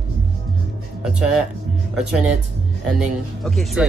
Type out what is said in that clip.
Alternate ending. Okay, Shrek,